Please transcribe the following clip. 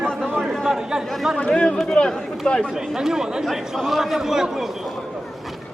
Шею забирай, пытайся. На него, на него.